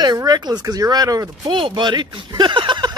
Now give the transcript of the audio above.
Reckless because you're right over the pool, buddy.